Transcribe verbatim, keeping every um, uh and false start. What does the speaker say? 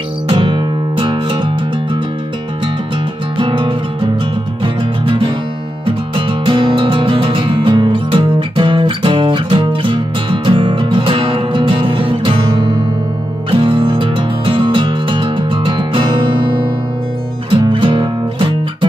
(no speech)